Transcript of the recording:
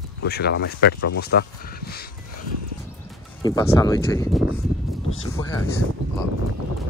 Vou chegar lá mais perto pra mostrar. Quem passar a noite aí, R$ 5. Ó lá.